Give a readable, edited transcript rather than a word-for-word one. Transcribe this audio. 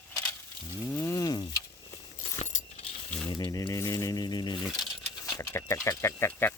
นี่ จักจักจักจักจักจัก